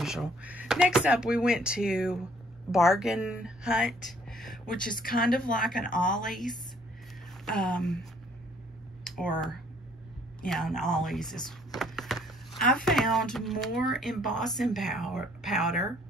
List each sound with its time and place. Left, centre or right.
0.0 s a woman's voice: centre
5.9 s speech: left
6.1 s speech: centre